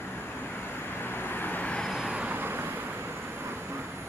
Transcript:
(no speech)